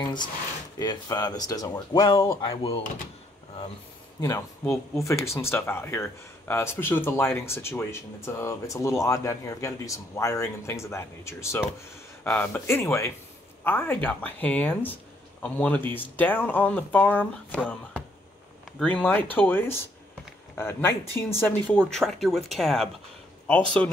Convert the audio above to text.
If this doesn't work well, I will, you know, we'll figure some stuff out here, especially with the lighting situation. It's a little odd down here. I've got to do some wiring and things of that nature. So, but anyway, I got my hands on one of these Down on the Farm from Greenlight Toys, 1974 tractor with cab, also